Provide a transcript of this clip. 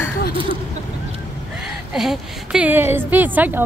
Pheej txhob cov.